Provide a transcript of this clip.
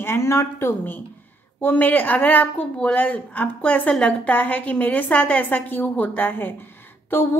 And not to me. वो मेरे, अगर आपको बोला, आपको ऐसा लगता है कि मेरे साथ ऐसा क्यों होता है, तो वो।